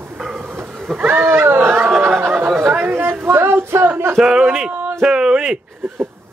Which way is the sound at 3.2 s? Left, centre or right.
Right.